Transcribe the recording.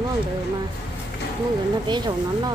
Muaj nkawd mas, muaj nkawd nrog peb zaum no noj.